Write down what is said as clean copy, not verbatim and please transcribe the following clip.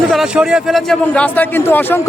তারা সরিয়ে ফেলেছে এবং রাস্তায় কিন্তু অসংখ্য।